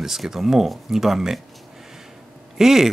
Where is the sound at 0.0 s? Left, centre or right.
Centre.